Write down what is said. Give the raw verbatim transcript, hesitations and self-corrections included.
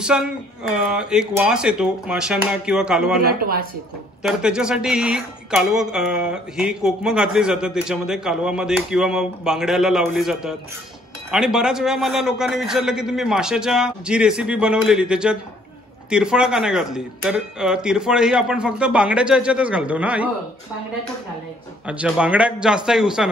हिवसान अं, एक वास येतो माशांना किंवा कालवांना, उग्रट वास येतो. तर त्याच्यासाठी ही कालवा अं, ही कोकमं घातली जातात त्याच्यामध्ये, कालवामध्ये किंवा मग बांगड्याला लावली जातात. आणि बऱ्याच वेळा मला लोकांनी विचारलं की तुम्ही माशाच्या जी रेसिपी बनवलेली त्याच्यात तिरफळं का नाही घातली, तर अं, तिरफळ ही आपण फक्त बांगड्याच्या ह्याच्यातच घालतो ना आई? हो, बांगड्यातच घालायची. अच्छा, बांगड्या जास्त हिवसान.